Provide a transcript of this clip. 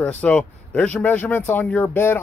So there's your measurements on your bed.